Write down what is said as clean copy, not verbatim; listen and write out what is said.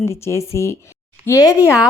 చేసి ఏది.